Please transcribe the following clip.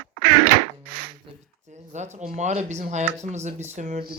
Demirimiz de bitti. Zaten o mağara bizim hayatımızı bir sömürdü.